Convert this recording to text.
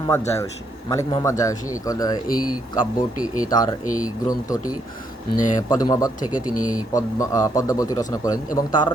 মোহাম্মদ জায়সী, মালিক মোহাম্মদ জায়সী এই কাব্যটি, তার এই গ্রন্থটি পদ্মাবত থেকে তিনি পদ্মাবতী রচনা করেন এবং তার।